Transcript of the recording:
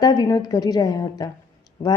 વિનોદ કરી રહ્યા હતા.